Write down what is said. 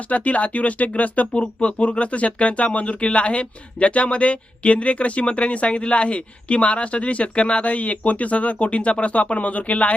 महाराष्ट्रातील अतिवृष्टीग्रस्त पूरग्रस्त शेतकऱ्यांचा मंजूर केलेला आहे, ज्याच्यामध्ये केंद्रीय कृषी मंत्र्यांनी सांगितलेलं आहे की महाराष्ट्रातील शेतकऱ्यांना आता 29,000 कोटींचा प्रस्ताव आपण मंजूर केलेला आहे.